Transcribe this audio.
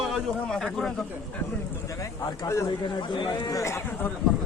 আর কাকুর এখানে একদম।